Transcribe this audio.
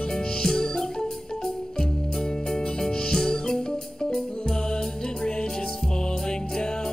London Bridge is falling down.